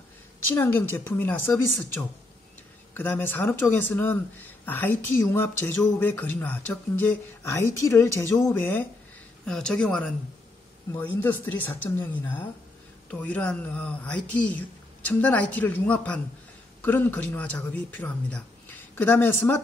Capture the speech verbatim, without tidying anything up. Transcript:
친환경 제품이나 서비스 쪽, 그 다음에 산업 쪽에서는 IT 융합 제조업의 그린화, 즉 이제 아이티를 제조업에 어, 적용하는 뭐 인더스트리 사 점 영이나 또 이러한 어, IT 첨단 아이티를 융합한 그런 그린화 작업이 필요합니다. 그 다음에 스마트